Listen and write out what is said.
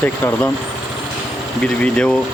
Tekrardan bir video.